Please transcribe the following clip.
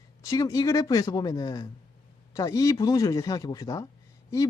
지금 이 그래프에서 보면은, 자, 이 부등식을 이제 생각해 봅시다. 이